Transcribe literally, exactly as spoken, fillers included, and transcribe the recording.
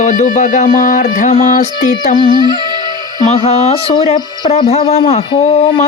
ത്വദുപഗമാർദ്ധമാസ്ഥിതം മഹാസുരപ്രഭവമഹോ.